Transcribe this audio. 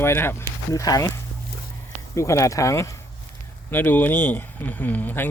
ไว้นะครับ ดูถัง ดูขนาดถัง แล้วดูนี่ถัง